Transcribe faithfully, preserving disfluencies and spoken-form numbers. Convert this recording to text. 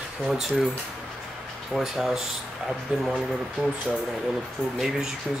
Going to boy's house. I've been wanting to go to the pool, so we're gonna go to the pool. Maybe a jacuzzi.